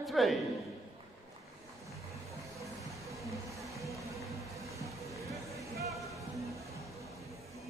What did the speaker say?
2.